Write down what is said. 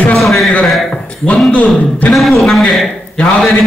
ವಿಶ್ವಾಸ ಅವರು ಏನಿದ್ದಾರೆ, ಒಂದು ದಿನಕ್ಕೂ ನಮ್ಗೆ ಯಾವುದೇ ರೀತಿ.